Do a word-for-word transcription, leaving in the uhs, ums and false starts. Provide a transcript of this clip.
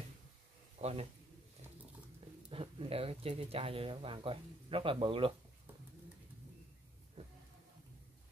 Coi này, để cái, cái chai cho các bạn coi, rất là bự luôn.